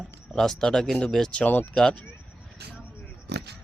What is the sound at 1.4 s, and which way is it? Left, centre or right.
Speech, left.